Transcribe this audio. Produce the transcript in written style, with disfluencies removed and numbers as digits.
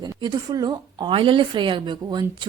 ಇದು full ಆಯಿಲಲ್ಲೇ fry ಆಗಬೇಕು. ಒಂಚೂರು.